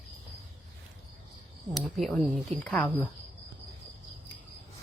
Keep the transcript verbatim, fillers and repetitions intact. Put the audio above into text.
พี่อ้นกินข้าวอยู่